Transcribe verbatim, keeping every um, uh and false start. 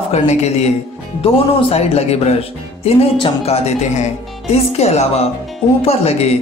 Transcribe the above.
करने के लिए दोनों साइड लगे ब्रश इन्हें चमका देते हैं। इसके अलावा ऊपर लगे।